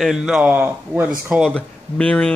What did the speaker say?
In what is called Miriam.